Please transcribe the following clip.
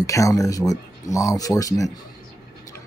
Encounters with law enforcement.